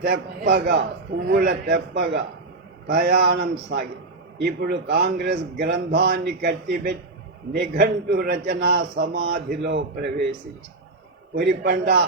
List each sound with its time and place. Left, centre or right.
0.0 s a man's voice: right
11.3 s a man's voice: right